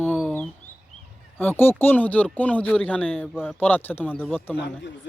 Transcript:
ও, কোন হুজুর এখানে পড়াচ্ছে তোমাদের বর্তমানে?